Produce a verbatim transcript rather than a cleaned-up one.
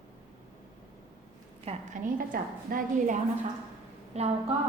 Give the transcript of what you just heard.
ค่ะ คราวนี้ก็จับได้ที่แล้วนะคะ เราก็